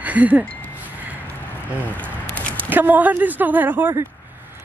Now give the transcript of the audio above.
Come on, it's not that hard.